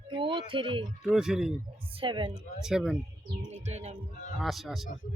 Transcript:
23 23 7। 7। এটাই নাম্বার। আচ্ছা আচ্ছা।